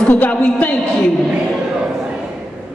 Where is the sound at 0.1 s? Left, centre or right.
Left.